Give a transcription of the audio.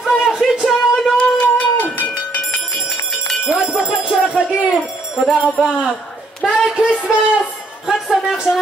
והיחיד שלנו! רק בחג של החגים. תודה רבה. Merry Christmas! חג שמח, שנה.